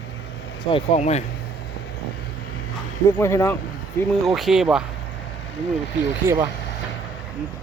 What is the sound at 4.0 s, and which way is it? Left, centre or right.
Speech, centre.